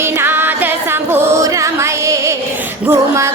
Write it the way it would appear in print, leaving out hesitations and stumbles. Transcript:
నాద సంపూర్ణమయే. ఘుమ.